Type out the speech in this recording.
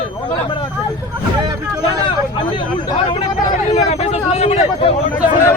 আপনি উল্টো অনেক কথা বলছেন ম্যাডাম, বেশি শোনা যাবে না। শোনা যাবে।